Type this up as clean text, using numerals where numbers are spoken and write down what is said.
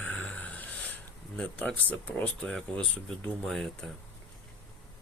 Не так все просто, як ви собі думаєте.